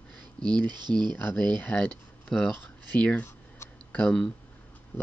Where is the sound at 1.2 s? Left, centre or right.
Centre.